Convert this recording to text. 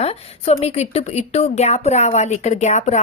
So మీకు ఇటు gap రావాలి, ఇక్కడ గ్యాప్.